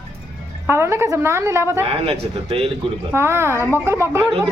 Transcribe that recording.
అలా ఉన్నాయి కదా నాన్న లేకపోతే. నాన్న చేత తేలిక గుడి. మొక్కలు మొక్కలు.